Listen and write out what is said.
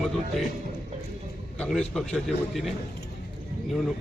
मधून ते काँग्रेस पक्षाच्या वतीने निवडणूक.